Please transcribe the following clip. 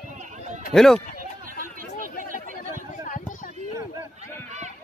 Halo.